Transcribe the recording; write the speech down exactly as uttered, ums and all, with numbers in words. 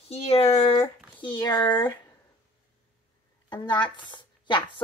Here, here, and that's, yeah, so.